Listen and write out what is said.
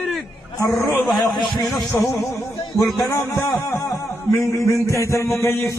الرعب هيخش في نفسه، والكلام ده من تحت المكيفات.